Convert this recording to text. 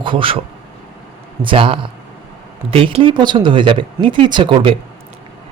ঘোষও, যা দেখলেই পছন্দ হয়ে যাবে, নিতে ইচ্ছা করবে।